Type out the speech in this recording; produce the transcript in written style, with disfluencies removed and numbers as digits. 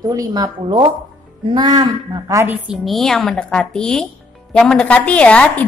Itu 56. Maka di sini yang mendekati ya,